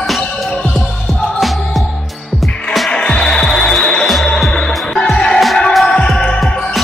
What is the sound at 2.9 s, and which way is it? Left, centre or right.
Music, left.